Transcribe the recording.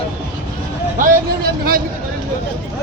ভাই।